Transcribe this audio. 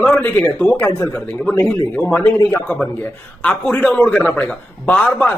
वाला लेके गए तो वो कैंसिल कर देंगे, वो नहीं लेंगे, वो मानेंगे नहीं कि आपका बन गया है, आपको रीडाउनलोड करना पड़ेगा बार बार।